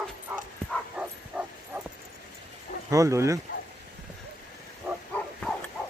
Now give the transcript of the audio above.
Ne oldu oğlum?